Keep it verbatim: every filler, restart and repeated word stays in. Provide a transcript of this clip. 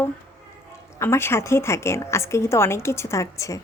আমার সাথেই থাকেন, আজকে কিন্তু অনেক কিছু থাকছে।